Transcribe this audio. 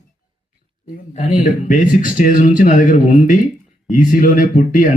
కానీ అంటే basic stage నుంచి నా దగ్గర ఉండి ఈసీలోనే పుట్టి.